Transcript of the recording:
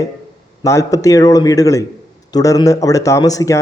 47ഓളം വീടുകളിൽ തുടർന്ന് അവിടെ താമസിക്കാൻ.